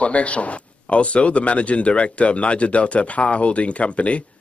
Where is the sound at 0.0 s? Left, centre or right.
Left.